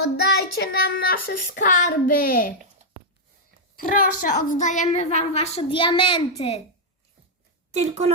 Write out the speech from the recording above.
Oddajcie nam nasze skarby. Proszę, oddajemy wam wasze diamenty. Tylko